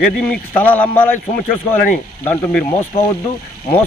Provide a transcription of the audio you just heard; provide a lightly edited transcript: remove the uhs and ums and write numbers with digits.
ఏది మీకు స్థలాలు అమ్మాలి, సొమ్ము చేసుకోవాలని దాంట్లో మీరు మోసపోవద్దు.